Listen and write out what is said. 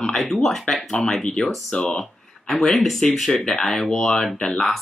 I do watch back on my videos, so I'm wearing the same shirt that I wore the last